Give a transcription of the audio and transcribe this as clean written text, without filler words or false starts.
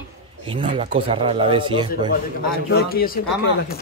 Y no, la cosa rara la vez sí es, pues. Yo es que yo siento que la gente.